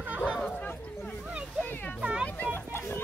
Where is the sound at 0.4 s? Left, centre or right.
Centre.